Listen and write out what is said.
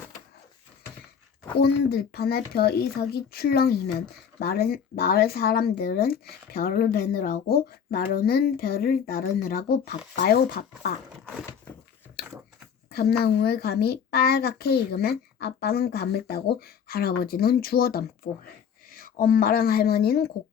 온 들판에 벼 이삭이 출렁이면 마을 사람들은 벼를 베느라고 마루는 벼를 나르느라고 바빠요 바빠. 감나무의 감이 빨갛게 익으면 아빠는 감을 따고 할아버지는 주워 담고 엄마랑 할머니는.